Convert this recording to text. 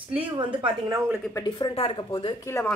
Sleeve வந்து பார்த்தீங்கன்னா உங்களுக்கு இப்போ டிஃப்ரெண்ட்டாக இருக்க போது கீழே வாங்க.